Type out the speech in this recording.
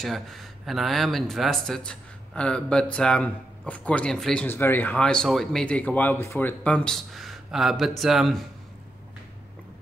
And I am invested, but of course the inflation is very high, so it may take a while before it pumps. But